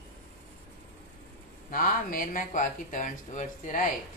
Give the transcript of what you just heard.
Now I made my Quacky turns towards the right.